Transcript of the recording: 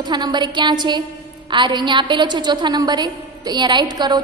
ચોથા નંબરે ક્યાં છે? આ અહીંયા આપેલો છે ચોથા નંબરે, તો અહીંયા રાઈટ કરો.